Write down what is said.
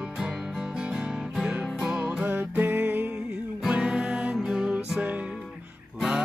Live for the day when you'll say,